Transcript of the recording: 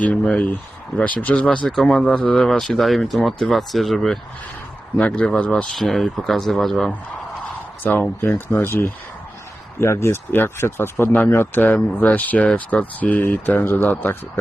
Filmy i właśnie przez wasze komentarze właśnie daje mi to motywację, żeby nagrywać właśnie i pokazywać wam całą piękność i jak jest, jak przetrwać pod namiotem w lesie w Szkocji i ten, że da tak.